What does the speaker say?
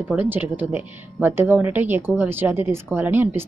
జరుగుతుంది. మత్తుగా ఉండటం, ఎక్కువగా విశ్రాంతి తీసుకోవాలని అనిపిస్తుంది.